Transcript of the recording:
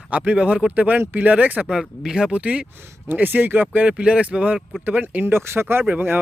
আপনি ব্যবহার করতে পারেন পিলারেক্স, আপনার বিঘা প্রতি এসিআই ক্রপ কেয়ারের পিলারেক্স ব্যবহার করতে পারেন, ইন্ডক্সাকার্ব এবং